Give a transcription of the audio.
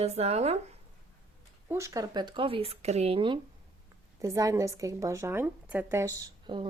В'язала у шкарпетковій скрині дизайнерських бажань. Це теж.